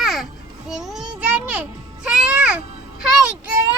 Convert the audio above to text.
Sini jangan. Saya. Hai.